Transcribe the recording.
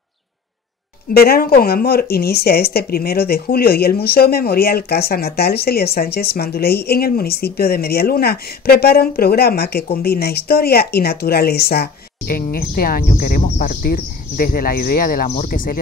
Verano con Amor inicia este 1 de julio y el Museo Memorial Casa Natal Celia Sánchez Manduley en el municipio de Medialuna prepara un programa que combina historia y naturaleza. En este año queremos partir desde la idea del amor que Celia